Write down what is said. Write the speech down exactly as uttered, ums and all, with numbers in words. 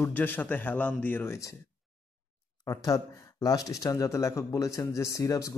সূর্যের সাথে হেলান দিয়ে রয়েছে। অর্থাৎ লাস্ট স্ট্যাঞ্জাতে লেখক বলেছেন যে সিরাপস।